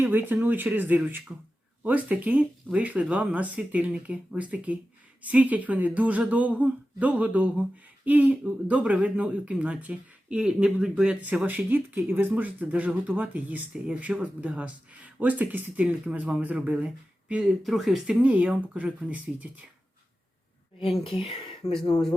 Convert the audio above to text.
Витягнули через дирочку. Ось такі вийшли два в нас світильники. Ось такі. Світять вони дуже довго, довго-довго. І добре видно і в кімнаті. І не будуть боятися ваші дітки, і ви зможете навіть готувати їсти, якщо у вас буде газ. Ось такі світильники ми з вами зробили. Трохи стемніє, я вам покажу, як вони світять. Дорогенькі, ми знову з